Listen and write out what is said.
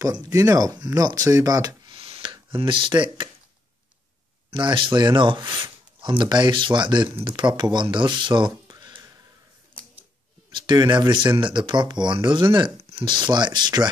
But, you know, not too bad. And they stick nicely enough on the base like the proper one does, so it's doing everything that the proper one does, isn't it? And slight stress.